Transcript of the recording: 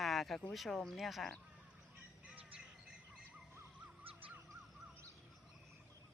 ค่ะคุณผู้ชมเนี่ยค่ะ